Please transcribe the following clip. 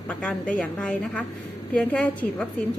ประกันแต่อย่างใดนะคะ เพียงแค่ฉีดวัคซีน